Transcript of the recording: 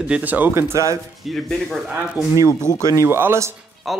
Dit is ook een trui die er binnenkort aankomt. Nieuwe broeken, nieuwe alles.